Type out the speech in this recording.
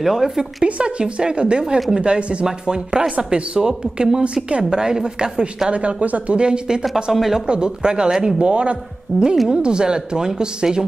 Eu fico pensativo, será que eu devo recomendar esse smartphone pra essa pessoa? Porque, mano, se quebrar ele vai ficar frustrado, aquela coisa toda, e a gente tenta passar o melhor produto pra galera, embora nenhum dos eletrônicos sejam